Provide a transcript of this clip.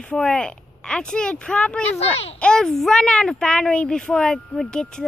Actually, it'd probably run out of battery before I would get to the